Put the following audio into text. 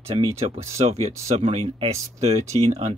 to meet up with Soviet submarine S-13 under